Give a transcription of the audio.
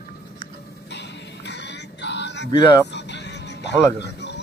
বিড়া ভালো লাগে।